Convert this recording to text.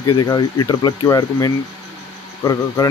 के देखा, heater plug की वायर को मेन करंट।